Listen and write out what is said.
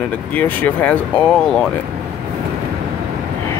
The gear shift has oil on it.